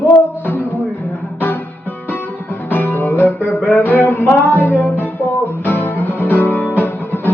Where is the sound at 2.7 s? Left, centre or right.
Left.